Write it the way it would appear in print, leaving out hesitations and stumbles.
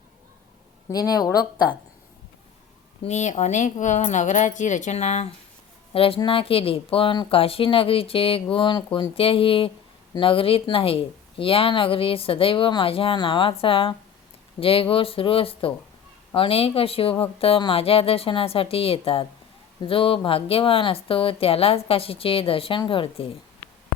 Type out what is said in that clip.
दिने ओळखतात. मी अनेक नगराची रचना केली, पण काशीनगरीचे गुण कोणत्याही नगरीत नाहीत. या नगरीत सदैव माझ्या नावाचा जयघोष सुरू असतो. अनेक शिवभक्त माझ्या दर्शनासाठी येतात. जो भाग्यवान असतो त्यालाच काशीचे दर्शन घडते.